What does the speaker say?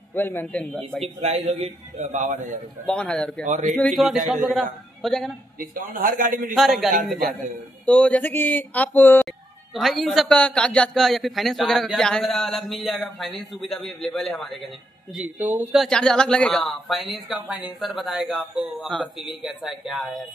Well maintain. इसकी price होगी 52,000 रुपए। 52,000 रुपया। और इसमें भी थोड़ा डिस्काउंट वगैरह हो जाएगा ना? डिस्काउंट हर गाड़ी में, हर एक गाड़ी में मिल जाएगा। तो जैसे कि आप तो भाई इन सब का कागजात का या फिर फाइनेंस वगैरह का क्या है? वगैरह अलग मिल जाएगा, फाइनेंस सुविधा भी अवेलेबल है हमारे कने। जी, तो उसका चार्ज अलग लगेगा? हाँ, फाइनेंस का फाइनेंसर बताएगा आपको, आपका सिविल कैसा है क्या है।